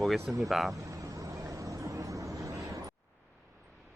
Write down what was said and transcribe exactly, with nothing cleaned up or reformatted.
보겠습니다.